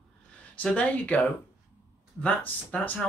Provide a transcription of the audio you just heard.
So there you go. That's how